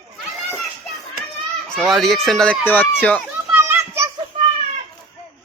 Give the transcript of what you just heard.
সবার রিয়াকশনটা দেখতে পাচ্ছ।